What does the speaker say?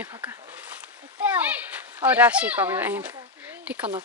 Pakken. Een pijl. Oh, daar zie ik alweer een. Die kan dat.